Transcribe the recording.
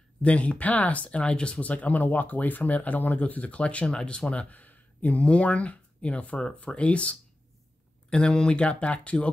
Then he passed, and I just was like, I'm going to walk away from it. I don't want to go through the collection. I just want to mourn, for Ace. And then when we got back to,